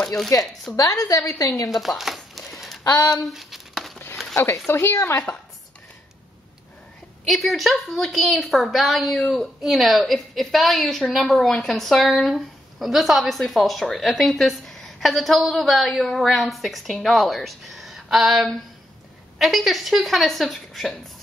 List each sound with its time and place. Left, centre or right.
0.7 s a woman's voice: left
1.7 s crumpling: centre
3.3 s a sound: centre
4.6 s a woman's voice: left
7.2 s speech: centre